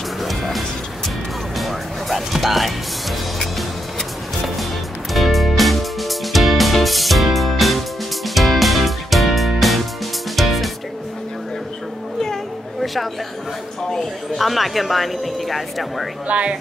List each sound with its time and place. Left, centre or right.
0.2 s music: centre
5.1 s music: centre
12.8 s chatter: centre
14.4 s speech: centre
16.3 s speech: right